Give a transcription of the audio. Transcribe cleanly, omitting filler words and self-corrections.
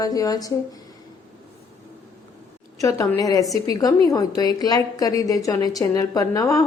જેવા છે. જો તમને રેસીપી ગમી હોય તો એક લાઇક કરી દેજો અને ચેનલ પર નવા